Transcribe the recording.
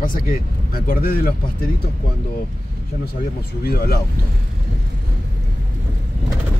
Pasa que me acordé de los pastelitos cuando ya nos habíamos subido al auto.